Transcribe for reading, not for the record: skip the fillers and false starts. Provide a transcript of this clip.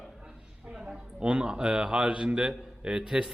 Onun haricinde test.